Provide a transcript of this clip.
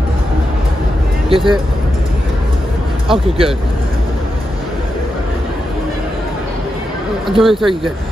Is it? Okay, good. I'm going to tell you again.